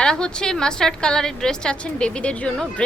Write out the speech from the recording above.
যারা হচ্ছে মাস্টার্ড কালারের ড্রেস চাচ্ছেন বেবিদের জন্য।